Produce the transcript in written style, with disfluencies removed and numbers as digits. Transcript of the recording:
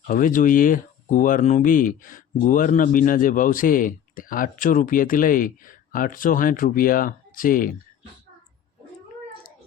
હવે જોઈએ ગુવારનું બી. ગુવારના બીના જે ભાવ છે તે 800 રૂપિયાથી લઈ 860 રૂપિયા છે.